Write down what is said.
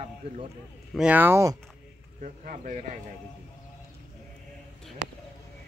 ขึ้นรถเลย ไม่เอา ข้ามไปก็ได้ไงจริงๆ